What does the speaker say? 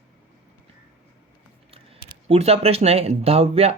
पुढचा प्रश्न आहे, 10व्या.